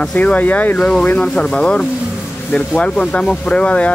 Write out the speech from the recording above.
Nacido allá y luego vino a El Salvador, del cual contamos prueba de